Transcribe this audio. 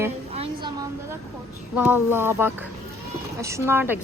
Aynı zamanda da koç. Vallahi bak. Ya şunlar da.